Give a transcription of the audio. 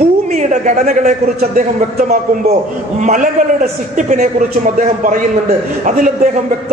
ഭൂമിയുടെ ഘടനകളെ കുറിച്ച് അദ്ദേഹം വ്യക്തമാക്കുമ്പോൾ മലകളുടെ സൃഷ്ടിപ്പിനെ കുറിച്ചും അദ്ദേഹം പറയുന്നുണ്ട്. അതിൽ അദ്ദേഹം